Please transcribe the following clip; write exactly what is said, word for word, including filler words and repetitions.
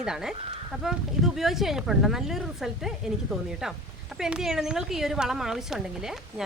ഇതാണ്. അപ്പോൾ ഇത് ഉപയോഗിച്ച് കഴിഞ്ഞപ്പോഴുണ്ടല്ലോ നല്ലൊരു റിസൾട്ട് എനിക്ക് തോന്നി കേട്ടോ. അപ്പോൾ എന്ത് ചെയ്യണം, നിങ്ങൾക്ക് ഈ ഒരു വളം ആവശ്യമുണ്ടെങ്കിൽ ഞാൻ